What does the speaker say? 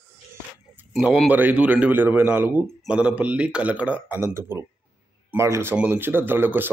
November 5, 2024 Madanapalle, Kalakada, Anantapuram మార్కెట్కి సంబంధించిన ధరల యొక్క.